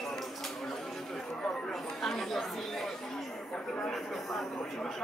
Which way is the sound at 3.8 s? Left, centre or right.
Centre.